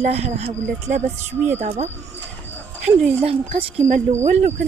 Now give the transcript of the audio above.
لله راها ولات لاباس شوية دابا، الحمد لله مبقاش كيما الأول. وكان.